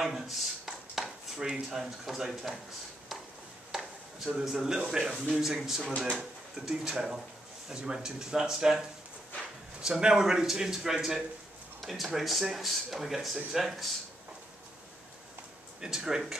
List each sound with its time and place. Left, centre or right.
0.0 s a sound: centre
1.5 s speech: centre
3.7 s a sound: centre
4.8 s speech: centre
5.9 s speech: centre
6.5 s speech: centre
15.8 s speech: centre